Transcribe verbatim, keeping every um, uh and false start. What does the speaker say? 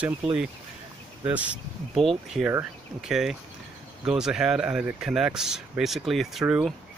Simply this bolt here, okay, goes ahead and it connects basically through.